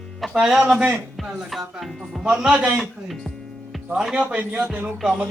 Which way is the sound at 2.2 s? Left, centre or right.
Centre.